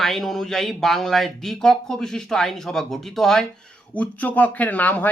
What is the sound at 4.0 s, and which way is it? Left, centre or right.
Speech, left.